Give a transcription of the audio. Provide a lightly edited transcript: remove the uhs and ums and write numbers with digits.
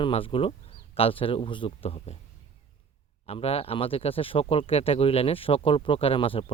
মাছগুলো কালচারের উপযুক্ত হবে। আমরা আমাদের কাছে সকল ক্যাটাগরি লাইনের সকল প্রকারের মাছের।